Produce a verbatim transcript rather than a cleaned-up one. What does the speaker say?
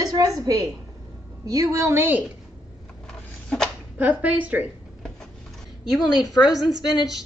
This recipe, you will need puff pastry. You will need frozen spinach.